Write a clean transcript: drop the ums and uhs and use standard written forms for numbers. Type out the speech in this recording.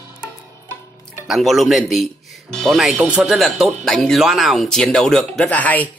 Tăng volume lên tí. Con này công suất rất là tốt, đánh loa nào cũng chiến đấu được, rất là hay.